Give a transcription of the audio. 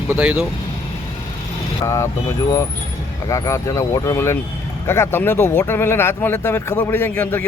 બતાવી દઉં. આ તમે જુઓ, આ કાકા અત્યારના વોટરમેલન. કાકા, તમને તો વોટરમેલન હાથમાં લેતા હોય ખબર પડી જાય કે અંદર.